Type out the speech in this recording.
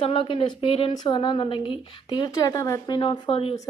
അൺലോക്കിന്റെ experience വേണമെന്നുണ്ടെങ്കിൽ തീർച്ചയായിട്ടും Redmi Note 4 use.